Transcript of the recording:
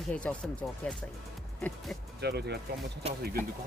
해줬으면 좋겠어요. 진짜로 제가 또 한번 찾아와서 의견 듣고.